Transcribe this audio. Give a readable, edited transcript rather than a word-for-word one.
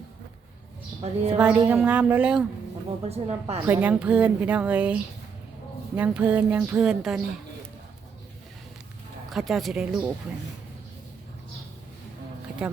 สบายดีงามๆ เร็วๆ เพิ่นยังเพลินพี่น้องเอ้ย ยังเพลิน ยังเพลินตอนนี้ เขาเจ้าสิได้ลูกเพิ่น เขาเจ้า